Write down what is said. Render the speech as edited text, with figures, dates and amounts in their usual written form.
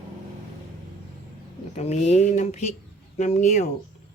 แล้วก็มีน้ำพริก น้ำเงี้ยว